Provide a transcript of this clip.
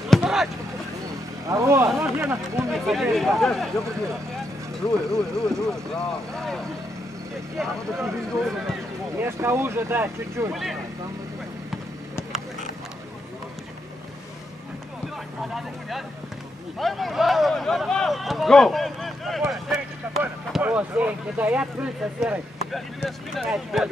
Хорош. Умница, Гешка. Ешка уже, да, чуть-чуть. Го! Хорош, серенький, да, и открыться, серый. Мяч.